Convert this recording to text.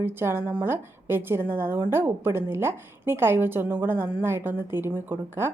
ഒഴിച്ചാണ് നമ്മൾ വെച്ചിരുന്നത്, അതുകൊണ്ട് ഉപ്പിടുന്നില്ല. ഇനി കൈവച്ചൊന്നും കൂടെ നന്നായിട്ടൊന്ന് തിരുമ്മി കൊടുക്കുക.